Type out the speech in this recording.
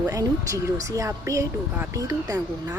NUG တို့ CRPH တို့ကပြည်သူ့အသံကိုနား